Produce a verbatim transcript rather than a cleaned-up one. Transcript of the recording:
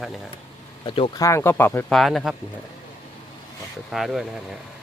เนี่ยฮะกระจกข้างก็ปรับไฟฟ้านะครับนี่ฮะ ปรับไฟฟ้าด้วยนะฮะเนี่ย